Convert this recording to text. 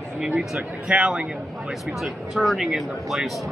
I mean, we took the cowling into place, we took turning into place.